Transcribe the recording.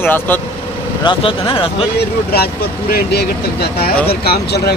राजपथ, राजपथ है ना, राजपथ। ये रोड राजपथ पूरे इंडिया गेट तक जाता है। इधर काम चल रहा है।